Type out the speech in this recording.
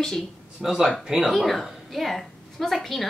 Smells like peanut butter. Yeah. Smells like peanut.